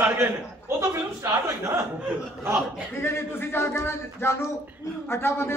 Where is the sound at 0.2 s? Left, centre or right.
Right.